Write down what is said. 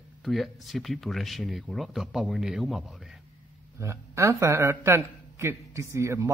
သူ့ရဲ့ safety protection တွေကိုတော့သူပါဝင်နေအောင်ပါပဲ။ FN 10 kit DC.